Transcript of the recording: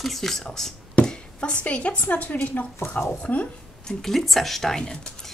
Süß aus. Was wir jetzt natürlich noch brauchen, sind Glitzersteine.